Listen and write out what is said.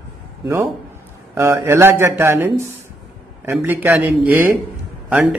No, Ellagitannins, Emblicanin A and